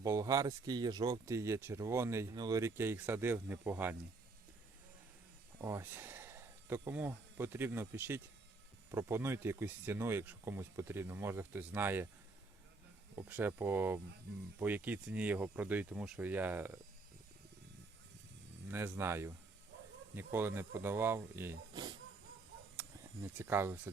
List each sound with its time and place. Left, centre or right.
0.0 s speech: centre
5.5 s speech: centre
13.1 s speech: centre
18.7 s speech: centre